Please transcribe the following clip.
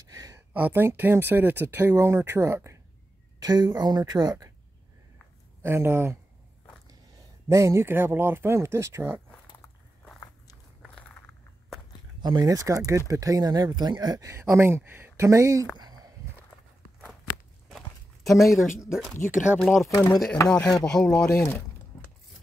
I think Tim said it's a two-owner truck. Two-owner truck. And, man, you could have a lot of fun with this truck. I mean, it's got good patina and everything. I mean, to me, you could have a lot of fun with it and not have a whole lot in it.